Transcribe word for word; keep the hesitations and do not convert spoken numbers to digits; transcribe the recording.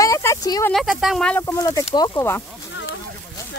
Está chivo, no está tan malo como los de coco, va.